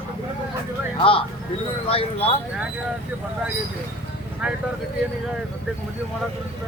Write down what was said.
ಹಾಂ, ಆಗಿರಲ್ಲ. ಬಂದಾಗೈತಿ. ನಾ ಇಟ್ಟವ್ರ ಗತಿ ಏನೀಗ ಸದ್ಯಕ್ಕೆ ಮದುವೆ ಮಾಡಕ್ರಂತ.